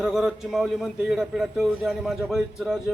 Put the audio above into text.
घरोघरची माऊली म्हणते, इडा पिडा टळू दे आणि माझ्या बळीच राज्य.